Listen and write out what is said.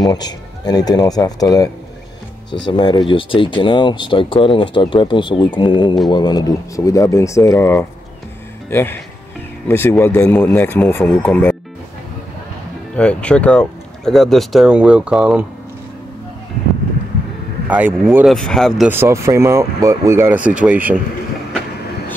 Much anything else after that. So it's a matter of just taking out, start cutting and start prepping so we can move on with what we're gonna do. So with that being said, yeah, let me see what the next move and we'll come back. All right, check out. I got the steering wheel column. I would have had the subframe out, but we got a situation.